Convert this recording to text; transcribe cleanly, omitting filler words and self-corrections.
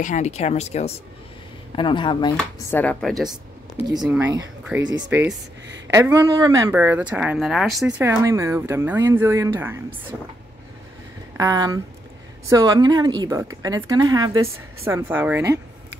Handy camera skills. I don't have my setup. I just using my crazy space. Everyone will remember the time that Ashley's family moved a million zillion times. So I'm gonna have an ebook, and it's gonna have this sunflower in it.